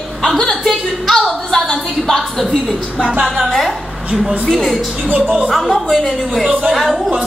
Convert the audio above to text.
I'm gonna take you out of this house and take you back to the village. Eh? You must Village. You go go. I'm not going anywhere. You go go. I won't.